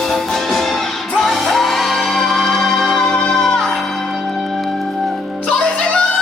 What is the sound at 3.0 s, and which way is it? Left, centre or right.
Music, left.